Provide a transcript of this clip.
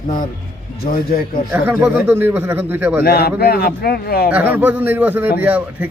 আপনার জয় জয়কার সব জায়গায়। এখন পর্যন্ত নির্বাচন, এখন 2টা বাজে। না, আপনার এখন পর্যন্ত নির্বাচনের ইয়া ঠিক।